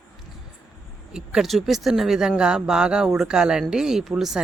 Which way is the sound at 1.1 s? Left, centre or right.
Centre.